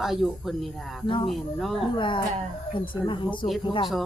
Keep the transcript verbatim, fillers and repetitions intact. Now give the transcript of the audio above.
อายุเพิ่นนี่ล่ะคันแม่นเนาะ หรือว่าเพิ่นสิมาให้โชคให้ลาภ